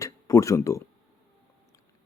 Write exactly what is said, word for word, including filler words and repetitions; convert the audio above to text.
পর্যন্ত।